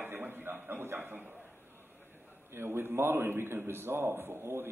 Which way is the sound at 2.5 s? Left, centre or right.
Right.